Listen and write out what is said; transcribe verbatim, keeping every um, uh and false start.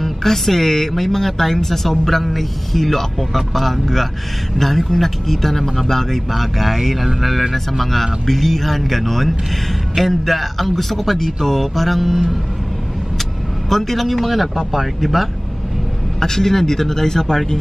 Kasi may mga times na sobrang nahihilo ako kapag uh, dami kong nakikita ng mga bagay-bagay, lalo na lalo na sa mga bilihan, ganon. And uh, ang gusto ko pa dito, parang konti lang yung mga nagpa-park, di ba? Actually, nandito na tayo sa parking.